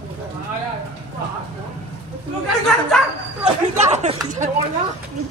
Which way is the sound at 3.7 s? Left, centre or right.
Right.